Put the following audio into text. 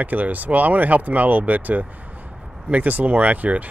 Binoculars. Well, I want to help them out a little bit to make this a little more accurate.